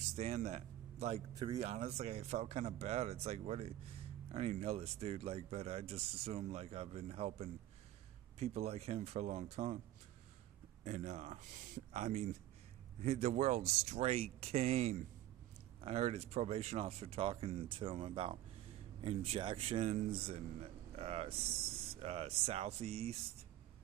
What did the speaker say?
Understand that. Like, to be honest, like, I felt kind of bad. It's like, what? I don't even know this dude, like, but I just assume, like, I've been helping people like him for a long time. And, I mean, the world straight came. I heard his probation officer talking to him about injections and Southeast.